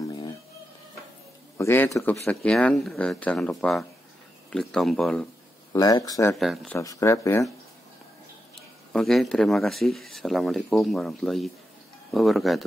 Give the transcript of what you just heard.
Ya. Oke, cukup sekian. Jangan lupa klik tombol like, share, dan subscribe ya. Oke, terima kasih. Assalamualaikum warahmatullahi wabarakatuh.